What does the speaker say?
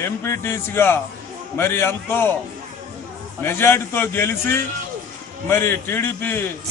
ఎంపీటీసీగా మరి ఎంతో మెజార్టీతో గెలిచి మరి టీడీపీ.